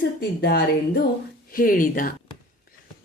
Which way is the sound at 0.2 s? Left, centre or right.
Left.